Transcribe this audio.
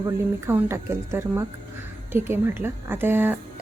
बोलली मी खाऊन टाकेल, तर मग ठीक आहे म्हटलं. आता.